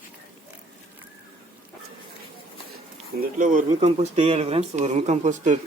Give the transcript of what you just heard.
ఇందులో వర్మి కంపోస్ట్ వేయాలి ఫ్రెండ్స్. వర్మి కంపోస్ట్.